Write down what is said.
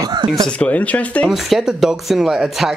Things just got interesting. I'm scared the dog's gonna like attack.